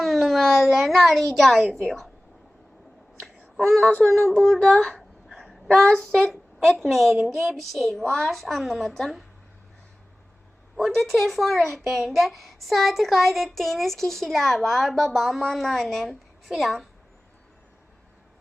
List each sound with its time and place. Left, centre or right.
0.0 s a sound: centre
1.8 s speech: centre
3.2 s a sound: centre
4.3 s speech: centre
4.6 s a child's voice: centre
10.8 s speech: centre